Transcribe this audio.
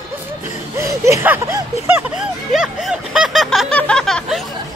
Yeah.